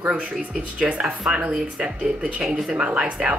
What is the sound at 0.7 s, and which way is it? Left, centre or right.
Speech, right.